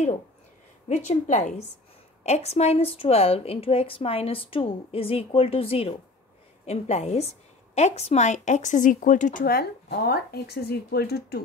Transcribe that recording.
0, which implies x minus 12 into x minus 2 is equal to 0, implies x is equal to 12 or x is equal to 2.